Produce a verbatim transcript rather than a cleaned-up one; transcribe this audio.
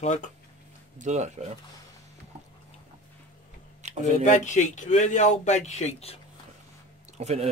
Like, Does actually. I think The bed sheets, really old bed sheets. I think.